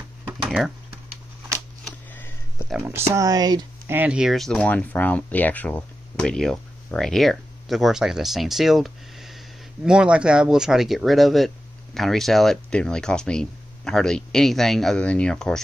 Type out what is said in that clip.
Here. Put that one aside. And here's the one from the actual video right here. So, of course, like I said, staying sealed. More likely I will try to get rid of it, kind of resell it. Didn't really cost me hardly anything other than, of course,